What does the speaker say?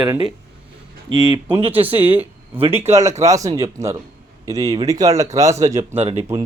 అండి. ఈ పుంజు వచ్చేసి విడికాళ్ళ క్రాస్ అని చెప్తున్నారు. ఇది విడికాళ్ళ క్రాస్గా చెప్తున్నారండి ఈ పుంజు.